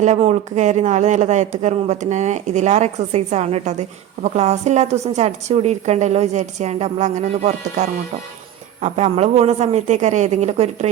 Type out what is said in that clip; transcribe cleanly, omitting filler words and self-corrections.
മുകൾക്ക് കയറി 4 നില താഴത്തേക്ക് ഇറങ്ങുമ്പോൾ തന്നെ ഇതിലേറെ എക്സസൈസ് ആണ് കേട്ടോ അത്. അപ്പോൾ ക്ലാസ് ഇല്ലാത്ത ദിവസം ചടച്ചു കൂടി ഇരിക്കണ്ടല്ലോ വിചാരിച്ചാണ്ട് നമ്മൾ അങ്ങനെ ഒന്ന് പുറത്തേക്ക് ഇറങ്ങും കേട്ടോ. അപ്പോൾ നമ്മൾ പോകുന്ന സമയത്തേക്കാരം ഏതെങ്കിലുമൊക്കെ ഒരു ട്രെയിൻ.